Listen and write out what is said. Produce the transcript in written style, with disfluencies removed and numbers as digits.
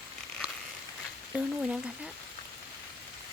ดูหน่วยนั้นกันนะ